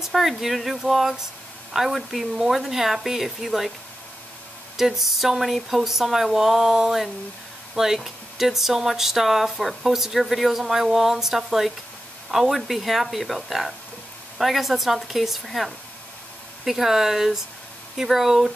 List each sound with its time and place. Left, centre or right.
0.0 s speech: centre
4.7 s speech: centre